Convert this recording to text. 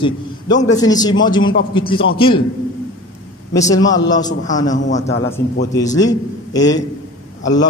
Donk, definitivman, dimoun pa pou kit li trankil. Me selman Allah subhanahu wa ta'ala finn protez li, e Allah